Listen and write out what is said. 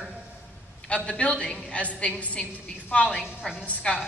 Of the building as things seemed to be falling from the sky.